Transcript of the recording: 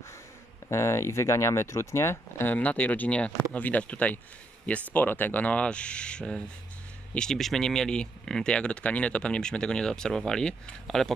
I wyganiamy trutnie. Na tej rodzinie, no widać tutaj jest sporo tego, no aż jeśli byśmy nie mieli tej agrotkaniny, to pewnie byśmy tego nie zaobserwowali, ale